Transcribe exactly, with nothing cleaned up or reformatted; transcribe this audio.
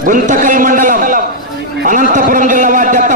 గుంతకల్ మండలం, అనంతపురం జిల్లా వారి జత.